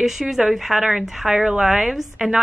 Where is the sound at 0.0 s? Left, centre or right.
Centre.